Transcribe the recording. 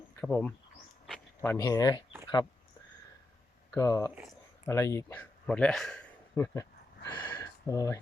ครับผม หว่านแหครับ ก็ อะไรอีกหมดแล้ว โอ้ย